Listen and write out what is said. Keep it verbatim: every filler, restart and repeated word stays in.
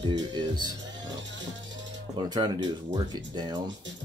Do is, well, what I'm trying to do is work it down.